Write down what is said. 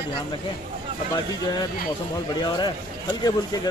ध्यान रखें। और बाकी जो है अभी मौसम बहुत बढ़िया हो रहा है, हल्के फुल्के।